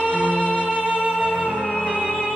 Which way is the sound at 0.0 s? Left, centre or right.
Right.